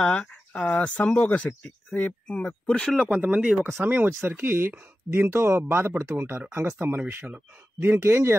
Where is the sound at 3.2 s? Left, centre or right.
Right.